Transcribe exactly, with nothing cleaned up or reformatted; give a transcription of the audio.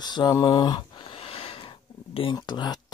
Bersama Din Kelantan.